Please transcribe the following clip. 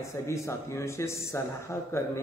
सभी साथियों से सलाह करने।